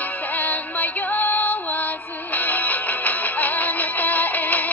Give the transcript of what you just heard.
迷わずあなたへ。